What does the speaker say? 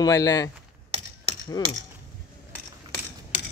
ଆଇଲେ।